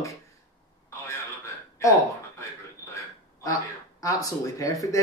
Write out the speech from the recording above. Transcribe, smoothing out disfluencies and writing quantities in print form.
Oh yeah, I love it. Yeah, Oh. One of my favourites, so ideal. Absolutely perfect.